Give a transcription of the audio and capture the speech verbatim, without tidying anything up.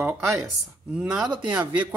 A essa. Nada tem a ver com